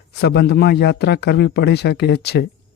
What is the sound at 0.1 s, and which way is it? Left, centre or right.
A man's voice, left.